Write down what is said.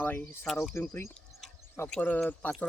आहे सारव पिंपरी, प्रॉपर पाचोरा.